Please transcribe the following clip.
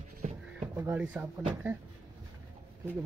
और गाड़ी साफ़ कर लेते हैं क्योंकि।